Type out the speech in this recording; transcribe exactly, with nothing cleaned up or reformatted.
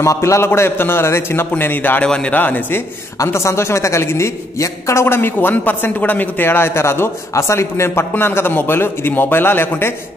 మా పిల్లలు కూడా చెప్తున్నారు, అరే చిన్నప్పుడు నేను ఇది ఆడేవాడినిరా అనేసి. అంత సంతోషం అయితే కలిగింది. ఎక్కడ కూడా మీకు వన్ పర్సెంట్ కూడా మీకు తేడా అయితే రాదు. అసలు ఇప్పుడు నేను పట్టుకున్నాను కదా మొబైల్, ఇది మొబైలా లేకుంటే